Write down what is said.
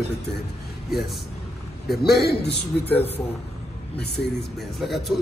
Limited. Yes, the main distributor for Mercedes-Benz. Like I told